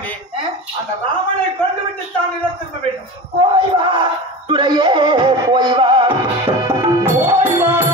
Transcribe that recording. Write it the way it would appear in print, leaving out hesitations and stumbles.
அந்த ராமனை கொண்டு விட்டு தான் இல்லம் திரும்ப வேண்டும். போய் வா துரையே, போய் வா, போய் வா.